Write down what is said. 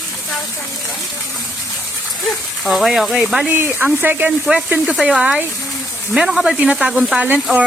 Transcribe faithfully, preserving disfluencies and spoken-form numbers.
Okay, okay. Bali, ang second question ko sa'yo ay, meron ka ba tinatagong talent or